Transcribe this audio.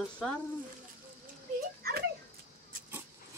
Besar.